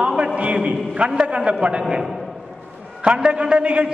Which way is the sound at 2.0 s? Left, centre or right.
Centre.